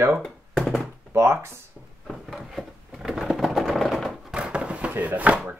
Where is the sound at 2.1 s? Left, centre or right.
Centre.